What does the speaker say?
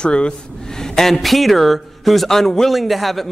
Truth, and Peter, who's unwilling to have it.